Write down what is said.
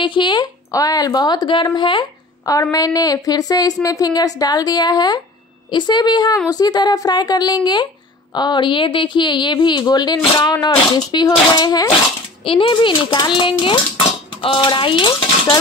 देखिए ऑयल बहुत गर्म है और मैंने फिर से इसमें फिंगर्स डाल दिया है। इसे भी हम उसी तरह फ्राई कर लेंगे। और ये देखिए ये भी गोल्डन ब्राउन और क्रिस्पी हो गए हैं। इन्हें भी निकाल लेंगे और आइए सर्व।